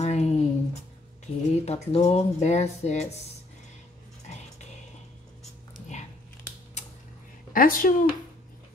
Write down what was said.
Okay, tatlong beses. Okay. Yan. As you